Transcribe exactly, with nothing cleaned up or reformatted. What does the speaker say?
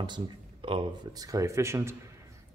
of its coefficient.